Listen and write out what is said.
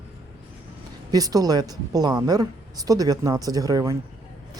Пістолет планер 119 гривень.